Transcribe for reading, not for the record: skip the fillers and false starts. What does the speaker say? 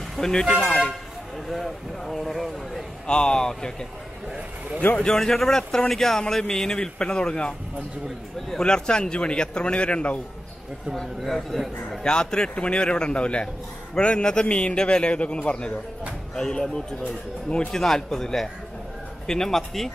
94. ആ, okay okay. Johnny ചേട്ടൻ, ഇവിടെ എത്ര മണിക്കാണ് നമ്മൾ മീൻ വിൽപ്പന തുടങ്ങുക? 5 മണിക്ക്. പുലർച്ചെ 5 മണിക്ക്. എത്ര മണി വരെ ഉണ്ടാവും? രാത്രി 8 മണി വരെ ഇവിടെ ഉണ്ടാവും അല്ലേ? ഇവിടെ ഇന്നത്തെ മീനിന്റെ വില ഇതൊക്കെ ഒന്ന് പറഞ്ഞുതരുമോ? 140 അല്ലേ? പിന്നെ മത്തി?